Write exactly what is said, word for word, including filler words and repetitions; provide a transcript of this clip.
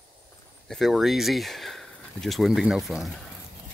If it were easy, it just wouldn't be no fun.